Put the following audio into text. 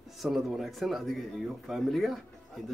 Sanad wanaagsan adiga iyo faamiliga.